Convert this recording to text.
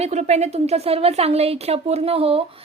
कृपेने तुमच्या सर्व चांगल्या इच्छा पूर्ण हो.